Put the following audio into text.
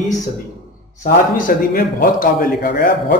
सदी। 7वीं सदी में बहुत काव्य लिखा गया, बहुत।